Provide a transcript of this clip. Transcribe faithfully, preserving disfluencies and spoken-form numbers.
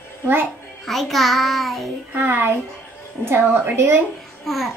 What? Hi guys. Hi. And tell them what we're doing? Uh,